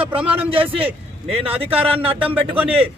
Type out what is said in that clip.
ప్రమాణం చేసి నేను అధికారాన్ని అడ్డం పెట్టుకొని.